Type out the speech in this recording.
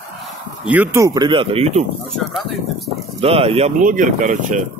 YouTube, ребята, YouTube. А что, правда YouTube? Да, я блогер, короче.